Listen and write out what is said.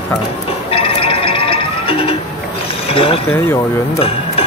台，留给有缘人。